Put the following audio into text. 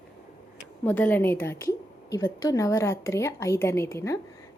ಮೊದಲನೇದಾಗಿ ಇವತ್ತು ನವರಾತ್ರಿಯ 5ನೇ ದಿನ.